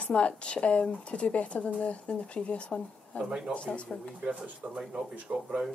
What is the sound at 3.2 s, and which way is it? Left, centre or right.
Speech, left.